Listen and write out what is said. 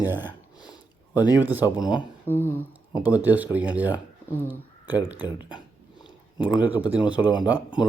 அதை நெய் ஊற்றி சாப்பிடணும். அப்போ தான் டேஸ்ட் கிடைக்கும் இல்லையா? Correct correct. முருங்கைக்காய் பற்றி நம்ம சொல்ல வேண்டாம்.